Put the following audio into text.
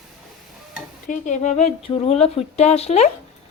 ঠিক এভাবে ঝুলগুলো ফুটতে আসলে।